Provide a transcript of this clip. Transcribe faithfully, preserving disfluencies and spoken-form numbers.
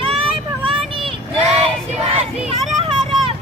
Jai Bhavani, Jai Shivaji, Har Har.